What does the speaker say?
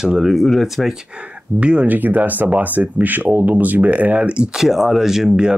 Üretmek. Bir önceki derste bahsetmiş olduğumuz gibi eğer iki aracın bir